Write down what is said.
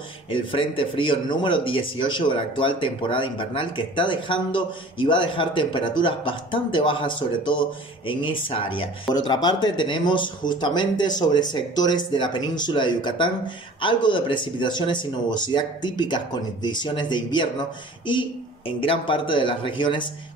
El frente frío número 18 de la actual temporada invernal, que está dejando y va a dejar temperaturas bastante bajas, sobre todo en esa área. Por otra parte, tenemos justamente sobre sectores de la península de Yucatán algo de precipitaciones y nubosidad típicas con condiciones de invierno y en gran parte de las regiones